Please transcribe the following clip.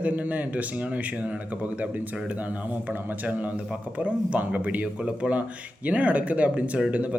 என்னென்ன இன்ட்ரெஸ்டிங்கான விஷயம் நடக்க போகுது அப்படின்னு சொல்லிட்டு தான் நாம இப்போ நம்ம சேனலில் வந்து பார்க்க போகிறோம். வாங்க வீடியோக்குள்ளே போகலாம். என்ன நடக்குது அப்படின்னு சொல்லிட்டு வந்து.